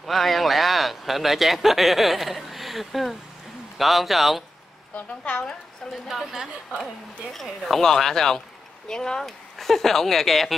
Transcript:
Má ai ăn lẹ, để chén rồi. Ngon không sao không? Còn trong thau đó, sau lưng đó. Không ngon hả sao không? Dạ ngon. Không nghe khen.